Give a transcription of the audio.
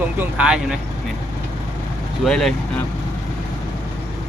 ช่วงท้ายเห็นไหมนี่ สวยเลยนะครับ